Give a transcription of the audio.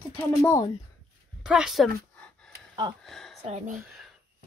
To turn them on. Press them. Oh, sorry, me.